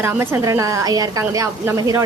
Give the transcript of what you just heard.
ராமச்சந்திரன் ஐயா இருக்காங்க இல்லையா, நம்ம ஹீரோ.